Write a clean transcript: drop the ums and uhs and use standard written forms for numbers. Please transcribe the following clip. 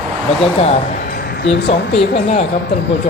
บรรยากาศอีก 2 ปีข้างหน้าครับท่านผู้ชม